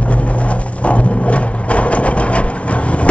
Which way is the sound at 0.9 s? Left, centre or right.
Left.